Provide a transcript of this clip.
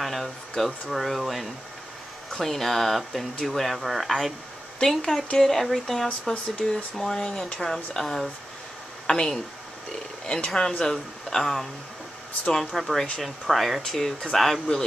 Kind of go through and clean up and do whatever. I think I did everything I was supposed to do this morning in terms of storm preparation prior to, because I